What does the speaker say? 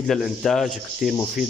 للإنتاج، كتير مفيد.